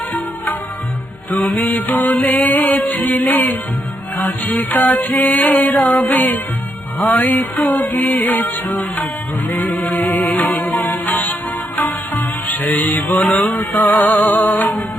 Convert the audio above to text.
তুমি বলেছিলে কাছে কাছে রবে, হয়তো গিয়েছ ভুলে। সেই বনতল।